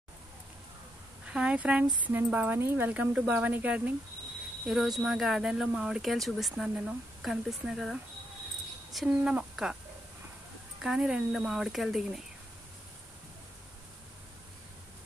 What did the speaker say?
Hi friends, నేను Bhavani. Welcome to Bhavani gardening. ఈరోజు మా గార్డెన్లో మామిడికాయలు చూపిస్తున్నాను నేను. కనిపిస్తున్నాయి కదా, చిన్న మొక్క కానీ రెండు మామిడికాయలు దిగినాయి.